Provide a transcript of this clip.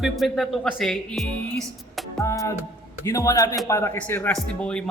Equipment na to kasi is ginawa natin para kay Sir Rusty Boy.